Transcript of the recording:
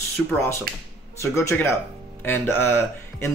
Super awesome. So go check it out. And in